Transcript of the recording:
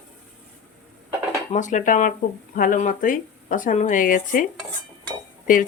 মশলাটা আমার খুব ভালো মতোই কষানো হয়ে গেছে। তেল।